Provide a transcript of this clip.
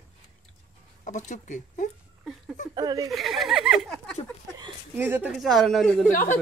আবার চুপ কি? নিজে তো কিছু আর না, নিজে।